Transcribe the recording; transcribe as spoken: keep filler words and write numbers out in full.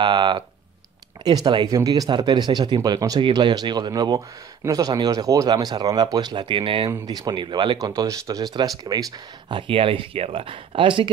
Esta, la edición Kickstarter, estáis a tiempo de conseguirla, ya os digo de nuevo, nuestros amigos de Juegos de la Mesa Redonda pues la tienen disponible, ¿vale? Con todos estos extras que veis aquí a la izquierda. Así que